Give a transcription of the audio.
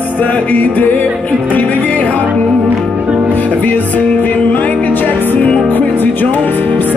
Idee, die wir je hatten. Wir sind wie Michael Jackson und Quincy Jones.